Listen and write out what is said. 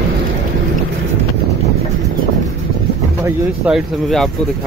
भाइयों इस साइड से मैं भी आपको दिखा।